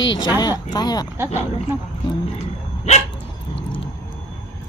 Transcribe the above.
Cái ạ. Cá tội luôn không? Ừ.